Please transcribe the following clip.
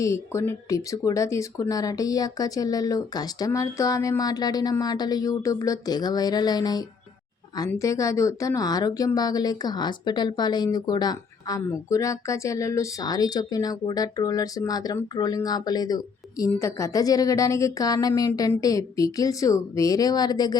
కొన్ని టిప్స్ కూడా తీసుకున్నారట ఈ అక్క చెల్లెళ్ళు. కస్టమర్తో ఆమె మాట్లాడిన మాటలు యూట్యూబ్లో తెగ వైరల్ అయినాయి. అంతేకాదు, తను ఆరోగ్యం బాగలేక హాస్పిటల్ పాలైంది కూడా. ఆ ముగ్గురు అక్క చెల్లెళ్ళు సారీ చెప్పినా కూడా ట్రోలర్స్ మాత్రం ట్రోలింగ్ ఆపలేదు. ఇంత కథ జరగడానికి కారణం ఏంటంటే పికిల్స్ వేరే వారి దగ్గర.